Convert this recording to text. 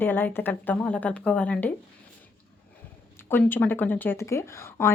ఎలా అయితే కలుపుతామో అలా కలుపుకోవాలండి. కొంచెం అంటే కొంచెం చేతికి ఆయిల్.